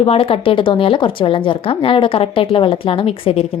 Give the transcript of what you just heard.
ഒരുപാട് കട്ടിയായിട്ട് തോന്നിയാൽ കുറച്ച് വെള്ളം ചേർക്കാം. ഞാനിവിടെ കറക്റ്റായിട്ടുള്ള വെള്ളത്തിലാണ് മിക്സ് ചെയ്തിരിക്കുന്നത്.